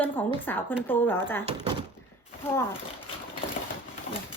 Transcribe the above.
อนของลูกสาวคนโตแหววจ้ะ ท้อง